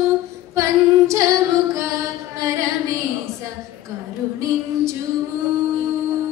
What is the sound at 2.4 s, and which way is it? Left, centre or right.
Music, right.